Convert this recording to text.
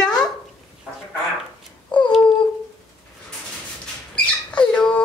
Da? Uhu. Hallo.